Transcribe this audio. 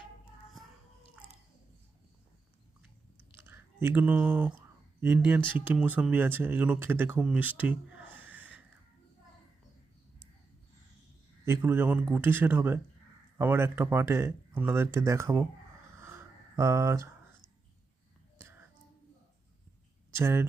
এগুলো ইন্ডিয়ান সিকিম মুসাম্বি আছে, এগুলো খেতে খুব মিষ্টি। এগুলো যখন গুটি সেট হবে আবার একটা পার্টে আপনাদেরকে দেখাবো। আর চ্যানেল।